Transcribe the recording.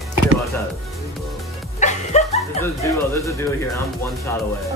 Here, watch out. There's a duo here, and I'm one shot away.